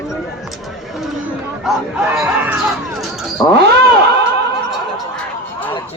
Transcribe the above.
ఆ!